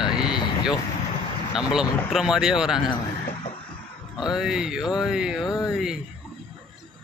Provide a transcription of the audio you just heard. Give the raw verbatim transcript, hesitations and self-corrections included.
ஐயோ, நம்மளை முட்டுற மாதிரியே வராங்க அவன். ஓய் ஓய் ஓய்.